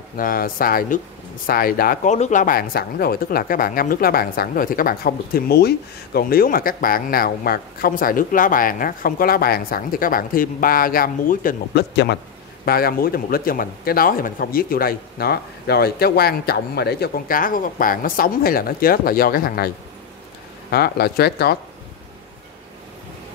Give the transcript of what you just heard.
xài đã có nước lá bàng sẵn rồi, tức là các bạn ngâm nước lá bàng sẵn rồi thì các bạn không được thêm muối. Còn nếu mà các bạn nào mà không xài nước lá bàng á, không có lá bàng sẵn thì các bạn thêm 3 gam muối trên 1 lít cho mình. 3 gam muối trên 1 lít cho mình. Cái đó thì mình không viết vô đây. Đó. Rồi cái quan trọng mà để cho con cá của các bạn nó sống hay là nó chết là do cái thằng này. Đó là stress code.